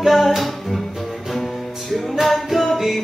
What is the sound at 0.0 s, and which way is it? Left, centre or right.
Music, centre.